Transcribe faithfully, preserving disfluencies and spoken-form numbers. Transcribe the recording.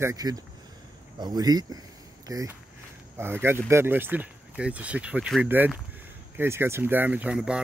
Textured uh, with heat. Okay, I uh, got the bed listed. Okay, it's a six foot three bed. Okay, it's got some damage on the bottom.